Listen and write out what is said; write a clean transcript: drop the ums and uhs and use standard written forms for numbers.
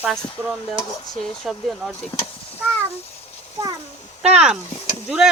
পাঁচফোড়ন দেওয়া হচ্ছে, সব দিয়ে অর্ধেক। কাম জুড়ে।